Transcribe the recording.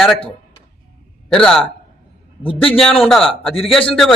Director. ఎర్రా బుద్ధి జ్ఞానం ఉండాలా? అది ఇరిగేషన్.